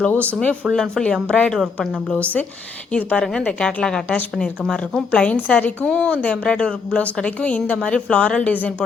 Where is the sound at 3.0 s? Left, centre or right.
Left.